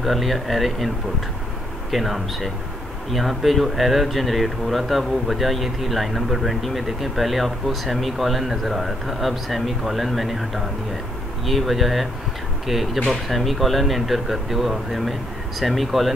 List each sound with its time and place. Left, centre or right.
0.0 s speech: centre